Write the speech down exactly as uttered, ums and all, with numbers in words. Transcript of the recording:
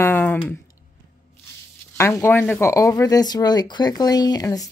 Um, I'm going to go over this really quickly, and it's